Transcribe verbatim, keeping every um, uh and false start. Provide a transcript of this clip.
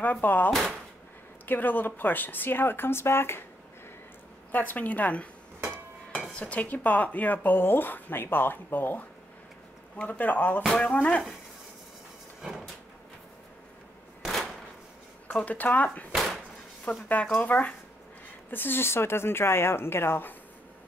Our ball, give it a little push. See how it comes back? That's when you're done. So take your ball, your bowl, not your ball, your bowl, a little bit of olive oil in it. Coat the top, flip it back over. This is just so it doesn't dry out and get all.